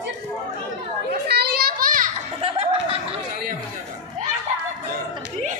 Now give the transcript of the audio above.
Rosalia, Pak. Rosalia siapa?